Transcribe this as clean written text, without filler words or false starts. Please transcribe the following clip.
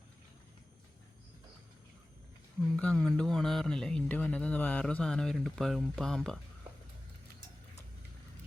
നമുക്ക് അങ്ങോട്ട് പോണ കാരണമില്ല. എന്റെ വന്നത് വേറൊരു സാധനം വരുന്നുണ്ട്, പാമ്പ.